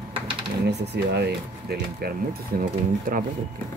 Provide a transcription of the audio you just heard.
No hay necesidad de limpiar mucho, sino con un trapo, porque